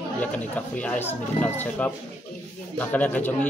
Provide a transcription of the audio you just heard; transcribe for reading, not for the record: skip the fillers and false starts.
Ïa kane ka free eyes medical check up. Na ka liang ka jong ngi.